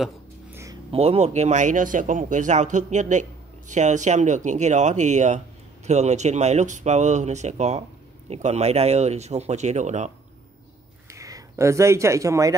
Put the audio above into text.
Mỗi một cái máy nó sẽ có một cái giao thức nhất định. Xem được những cái đó thì thường ở trên máy Luxpower nó sẽ có, còn máy Deye thì không có chế độ đó. Dây chạy cho máy.